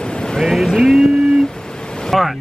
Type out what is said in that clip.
Crazy. All right.